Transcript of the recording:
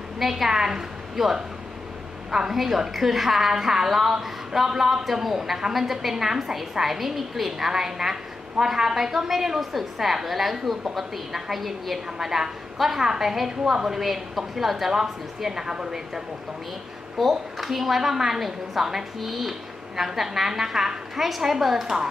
ในการหยด ไม่ให้หยดคือทารอบจมูกนะคะ มันจะเป็นน้ำใสๆไม่มีกลิ่นอะไรนะ พอทาไปก็ไม่ได้รู้สึกแสบหรืออะไรก็คือปกตินะคะ เย็นๆธรรมดา ก็ทาไปให้ทั่วบริเวณตรงที่เราจะลอกสิวเสี้ยนนะคะ บริเวณจมูกตรงนี้ปุ๊บทิ้งไว้ประมาณ 1-2 นาที หลังจากนั้นนะคะ ให้ใช้เบอร์